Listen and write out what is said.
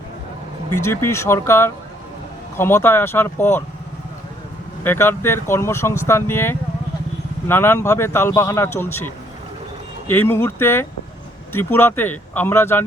BJP সরকার ক্ষমতায় আসার পর বেকারদের কর্মসংস্থান নিয়ে নানানভাবে তালবাহানা চলছে। এই মুহূর্তে ত্রিপুরাতে আমরা জানি।